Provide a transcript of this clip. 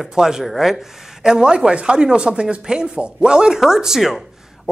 Pleasure, right? And likewise, how do you know something is painful? Well, it hurts you.